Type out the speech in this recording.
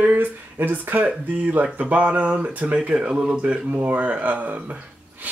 And just cut the bottom to make it a little bit more.